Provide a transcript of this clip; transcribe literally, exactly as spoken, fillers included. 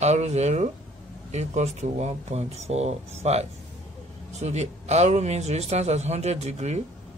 R zero equals to one point four five. So the R means resistance at hundred degree.